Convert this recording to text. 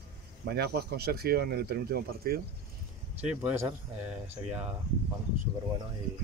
Mañana juegas con Sergio en el penúltimo partido. Sí, puede ser. Sería, bueno, súper bueno. Y